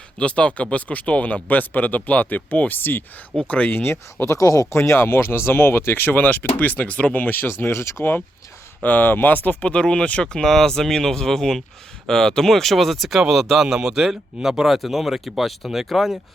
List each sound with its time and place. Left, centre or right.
0.2 s speech: centre
4.3 s speech: left
4.7 s speech: left; by 16.1 s centre